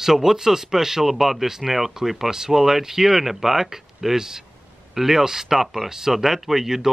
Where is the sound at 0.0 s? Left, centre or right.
Centre.